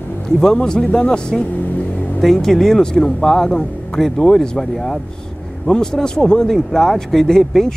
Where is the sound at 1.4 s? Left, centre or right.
Left.